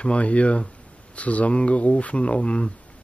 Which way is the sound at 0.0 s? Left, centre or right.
Left.